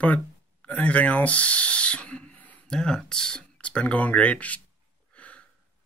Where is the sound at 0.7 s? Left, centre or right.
Left.